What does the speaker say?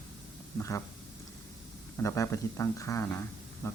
นะครับ อันดับแรกไปที่ตั้งค่านะแล้ว